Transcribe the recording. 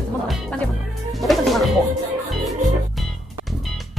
한 번 더, 딴 데 번 더. 너 베이컨 안 먹어.